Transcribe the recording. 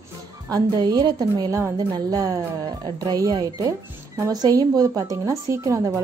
அந்த ஈரத்தன்மையெல்லாம் வந்து நல்லா ட்ரை ஆகிட்டு நம்ம செய்யும்போது பார்த்திங்கன்னா சீக்கிரம் அந்த